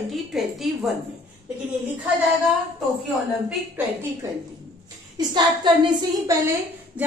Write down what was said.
2021 में, लेकिन ये लिखा जाएगा Tokyo Olympic 2020। Start करने से ही पहले।